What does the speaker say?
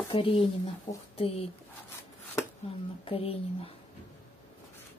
Каренина. Ух ты. Анна Каренина.